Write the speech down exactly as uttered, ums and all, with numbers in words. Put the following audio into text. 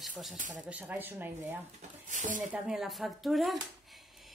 Cosas para que os hagáis una idea. Viene también la factura.